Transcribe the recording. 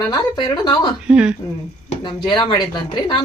ರೀ ಎರಡು ನಾವು. ನಮ್ ಜೇರ ಮಾಡಿದ್ಲಂತ್ರಿ. ನಾನು.